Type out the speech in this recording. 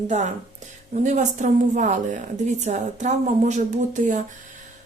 Да. Вони вас травмували. Дивіться, травма може бути.